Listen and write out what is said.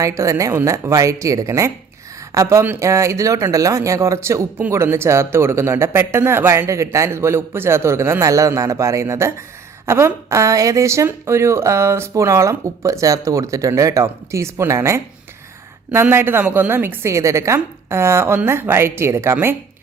ആയിട്ട് തന്നെ ഒന്ന് വഴറ്റിയെടുക്കണേ. അപ്പം ഇതിലോട്ടുണ്ടല്ലോ ഞാൻ കുറച്ച് ഉപ്പും കൂടെ ഒന്ന് ചേർത്ത് കൊടുക്കുന്നുണ്ട്. പെട്ടെന്ന് വഴണ്ട് കിട്ടാൻ ഇതുപോലെ ഉപ്പ് ചേർത്ത് കൊടുക്കുന്നത് നല്ലതെന്നാണ് പറയുന്നത്. അപ്പം ഏകദേശം ഒരു സ്പൂണോളം ഉപ്പ് ചേർത്ത് കൊടുത്തിട്ടുണ്ട് കേട്ടോ, ടീസ്പൂണാണേ. നന്നായിട്ട് നമുക്കൊന്ന് മിക്സ് ചെയ്തെടുക്കാം, ഒന്ന് വഴറ്റിയെടുക്കാമേ.